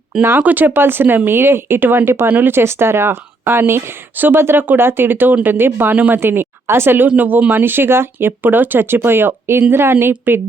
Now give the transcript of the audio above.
నాకు చెప్పాల్సిన మీరే ఇటువంటి పనులు చేస్తారా అని సుభద్ర కూడా తిడుతూ ఉంటుంది భానుమతిని. అసలు నువ్వు మనిషిగా ఎప్పుడో చచ్చిపోయావు. ఇంద్రాన్ని బిడ్డ.